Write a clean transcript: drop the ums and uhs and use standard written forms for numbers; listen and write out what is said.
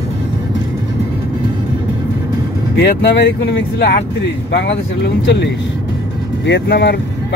ভিয়েতনামের ইকোনমিক্স ছিল 38, বাংলাদেশের হলো 39। ভিয়েতনাম আর